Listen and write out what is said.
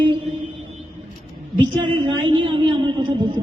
বিচারের রায় নিয়ে আমি আমার কথা বলতে।